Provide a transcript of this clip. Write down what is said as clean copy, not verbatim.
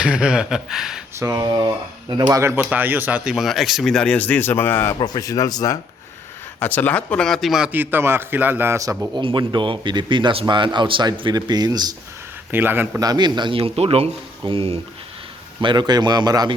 So, nanawagan po tayo sa ating mga ex-seminarians din, sa mga professionals na. At sa lahat po ng ating mga tita, mga kakilala sa buong mundo, Pilipinas man, outside Philippines, kailangan po namin ang iyong tulong kung mayroon kayong mga maraming